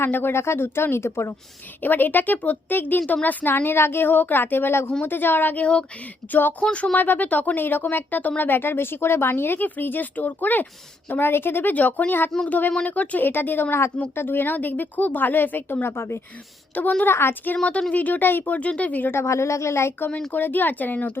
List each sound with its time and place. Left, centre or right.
0.0 s speech: left
1.8 s speech: left
6.6 s speech: centre
6.9 s speech: left
16.7 s speech: left
17.2 s speech: left
17.6 s speech: centre
19.1 s speech: left
20.3 s speech: left